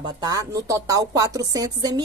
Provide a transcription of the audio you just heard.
tá? No total, 400 ml.